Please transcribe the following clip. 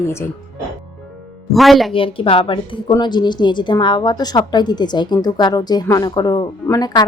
নিয়ে যাই। ভয় লাগে আর কি বাবা বাড়ির থেকে কোনো জিনিস নিয়ে যেতে। মা বাবা তো সবটাই দিতে চায়, কিন্তু কারো যে মনে করো মানে কার।